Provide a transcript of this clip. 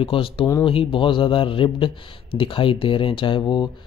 Because दोनों ही बहुत ज़्यादा रिप्ड दिखाई दे रहे हैं, चाहे वो।